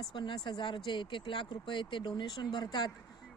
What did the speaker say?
50 हजार, जे 1-1 लाख रुपये ते डोनेशन भरतात.